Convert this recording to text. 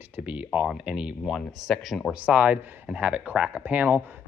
to be on any one section or side and have it crack a panel.